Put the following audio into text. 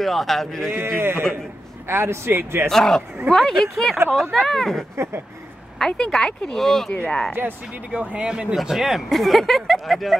All happy they can do. Out of shape, Jesse. Oh. What? You can't hold that? I think I could even do that. Jess, you need to go ham in the gym. I know.